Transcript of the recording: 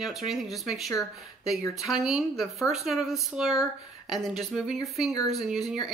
Notes or anything, just make sure that you're tonguing the first note of the slur and then just moving your fingers and using your